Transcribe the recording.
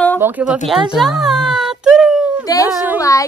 Bom que eu vou viajar. Turu. Deixa o like.